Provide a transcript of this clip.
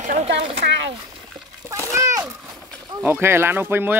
ចង់ខ្សែពេញហើយ OK ឡាននោះពេញមួយ។